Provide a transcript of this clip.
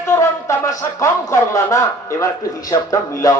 তো রং তামাশা কম করলা না, এবার একটু হিসাবটা মিলাও।